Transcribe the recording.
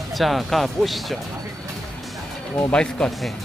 자, 가 보시죠. 맛있을 것 같아.